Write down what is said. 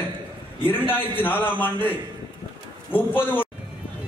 2004ஆம் ஆண்டு 30.